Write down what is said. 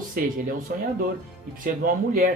Ou seja, ele é um sonhador e precisa de uma mulher.